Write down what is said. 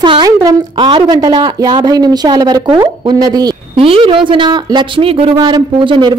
సాయంత్రం 6:50 వరకు ఉన్నది. ఈ రోజున లక్ష్మీ గురువారం పూజ.